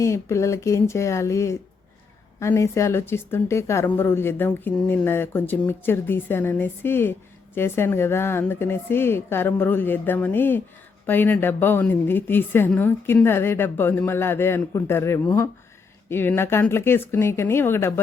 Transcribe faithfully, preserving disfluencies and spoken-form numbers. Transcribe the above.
పిల్లలకి ఏం చేయాలి అనేసి ఆలోచిస్తుంటే కారం బరువులు చేద్దాం, కింద నిన్న కొంచెం మిక్చర్ తీసాను అనేసి చేశాను కదా, అందుకనేసి కారం బరువులు చేద్దామని పైన డబ్బా ఉన్నింది తీసాను, కింద అదే డబ్బా ఉంది, మళ్ళీ అదే అనుకుంటారేమో. ఇవి నా కంట్లకి వేసుకునే కానీ ఒక డబ్బా.